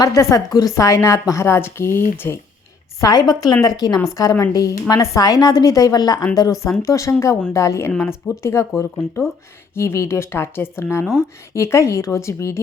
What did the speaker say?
సమర్థ సద్గురు సాయినాథ్ మహారాజ్కి జై. సాయి భక్తులందరికీ నమస్కారం అండి. మన సాయినాథుని దయ వల్ల అందరూ సంతోషంగా ఉండాలి అని మనస్ఫూర్తిగా కోరుకుంటూ ఈ వీడియో స్టార్ట్ చేస్తున్నాను. ఇక ఈరోజు వీడియో.